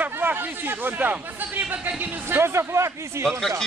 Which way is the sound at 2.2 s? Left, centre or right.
Right.